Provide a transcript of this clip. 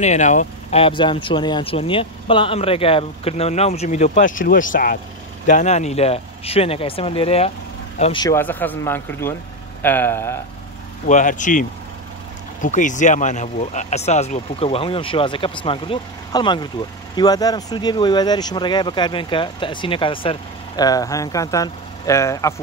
نەهێناوە ئایا بزانم چۆنە یان چۆن نییە، بەڵام ئەم ڕێگایە کردنەوە ناو مجەمیدە و پاش 48 سەعات دانانی لە شوێنێک، ئێستا من لێرەیە ئەم شێوازە خەزنمان کردوون و هەرچی پوکەی زیامان هەبووە، ئەساس بووە، پوکە بووە، هەمووی ئەم شێوازەکە پسمان کردو هەڵمان گرتووە. هیوادارم سوودێ بێ و هیواداریشم ڕێگای بەکاربێن کە تەئسیر نەکاتە سەر هەنگەکانتان. عەفو.